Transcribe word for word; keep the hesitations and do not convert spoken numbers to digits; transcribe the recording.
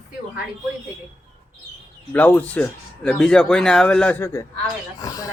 સીવું હાડી પૂરી થઈ ગઈ. બ્લાઉઝ છે એટલે બીજા કોઈને આવેલા છે કે? આવેલા છે.